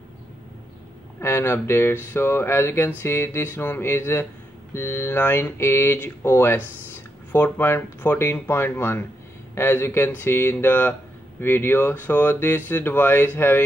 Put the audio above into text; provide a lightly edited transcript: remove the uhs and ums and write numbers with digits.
and updates. So as you can see, this ROM is LineageOS 4.14.1, as you can see in the video. So this device having